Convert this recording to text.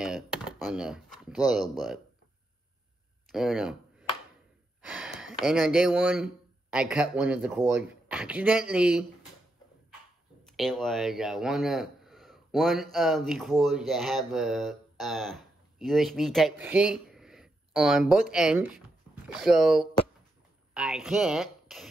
On the controller, but I don't know. And on day one, I cut one of the cords accidentally. It was one of the cords that have a USB Type C on both ends, so I can't.